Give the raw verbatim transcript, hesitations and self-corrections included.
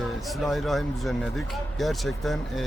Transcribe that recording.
Sıla-i Rahim düzenledik. Gerçekten.